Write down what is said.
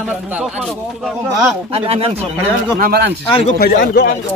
Ani, ani, ani, ani go phai, ani go, ani go.